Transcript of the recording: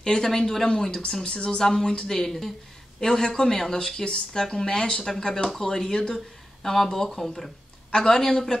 Ele também dura muito, porque você não precisa usar muito dele. Eu recomendo, acho que se você tá com mecha, tá com cabelo colorido, é uma boa compra. Agora indo pra